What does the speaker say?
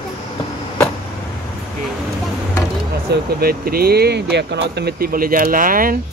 Okey. Masuk ke bateri, dia akan automatik boleh jalan.